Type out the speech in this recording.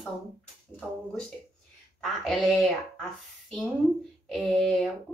Então, eu gostei, tá? Ela é assim, é um